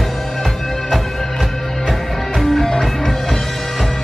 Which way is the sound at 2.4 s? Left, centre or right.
Centre.